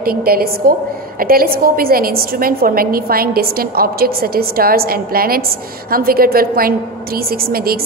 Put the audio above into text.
Telescope. A telescope is an instrument for magnifying distant objects such as stars and planets. हम figure 12.36 में देख